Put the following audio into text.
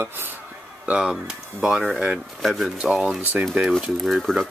Bonner, and Evans all on the same day, which is very productive.